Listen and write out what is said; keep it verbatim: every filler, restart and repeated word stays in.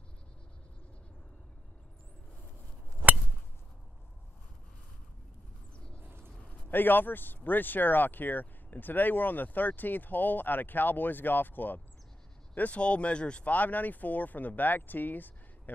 Hey golfers, Britt Sherrock here, and today we're on the thirteenth hole out of Cowboys Golf Club. This hole measures five ninety-four from the back tees and